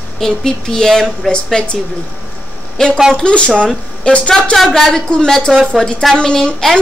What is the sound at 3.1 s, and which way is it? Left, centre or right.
Speech, left.